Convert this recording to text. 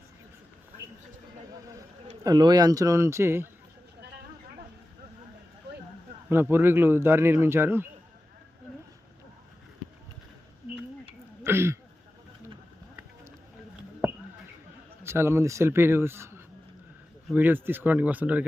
లోయ అంచుల నుంచి మన పూర్వీకులు దారి నిర్మించారు. చాలామంది సెల్ఫీలు, వీడియోస్ తీసుకోవడానికి వస్తుంటారు.